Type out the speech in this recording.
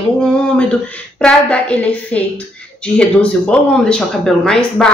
Úmido, pra dar aquele efeito de reduzir o volume, deixar o cabelo mais baixo.